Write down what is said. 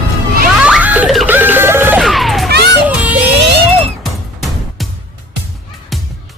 ว้าว ผี